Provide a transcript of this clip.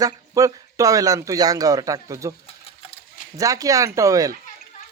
जा पळ, टॉवेल आण, तुझ्या अंगावर टाकतो. जो जा की आण टॉवेल.